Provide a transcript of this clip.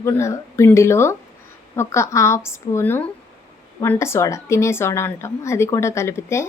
పిండిలో ఒక half spoon వంట సోడా, తినే సోడా అంటాం, అది కూడా కలిపితే.